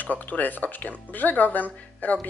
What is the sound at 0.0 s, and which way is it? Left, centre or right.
A woman's voice, left.